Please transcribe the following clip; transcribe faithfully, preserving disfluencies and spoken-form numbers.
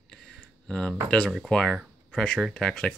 Um, it doesn't require pressure to actually.